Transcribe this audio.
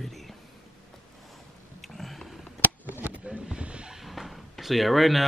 So yeah, right now.